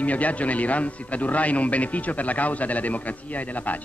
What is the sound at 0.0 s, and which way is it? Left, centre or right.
A man's voice, left.